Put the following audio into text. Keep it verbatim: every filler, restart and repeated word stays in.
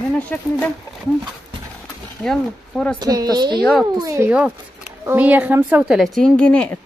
هنا الشكل ده. يلا فرص للتصفيات، تصفيات مية وخمسة وتلاتين جنيه.